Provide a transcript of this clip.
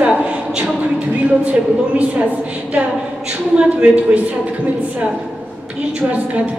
ჩოქვით ვილოცებ ლომისას და ჩუმად ვეტყვი სათქმელსა პირჯვარს.